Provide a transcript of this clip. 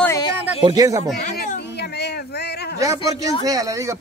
¿Por quién, sapo? Ya por quien sea, le digo.